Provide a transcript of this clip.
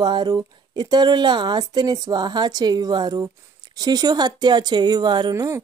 వారు, ఇతరుల ఆస్తిని స్వాహా చేయువారు, శిశుహత్య చేయువారును.